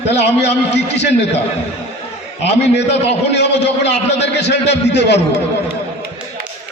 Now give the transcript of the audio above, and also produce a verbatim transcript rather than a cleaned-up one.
তাহলে আমি আমি কি কিসের নেতা? আমি নেতা তখনই হব যখন আপনাদেরকে শেল্টার দিতে পারবো।